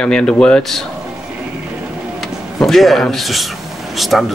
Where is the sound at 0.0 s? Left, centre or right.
Centre.